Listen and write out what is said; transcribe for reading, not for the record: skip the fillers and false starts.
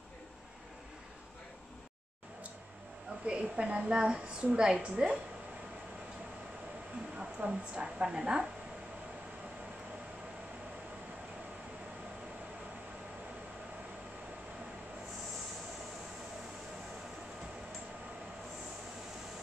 Okay, இப்போ நல்லா சூடாயிட்டுது. அப்பம் ஸ்டார்ட் பண்ணலாம்.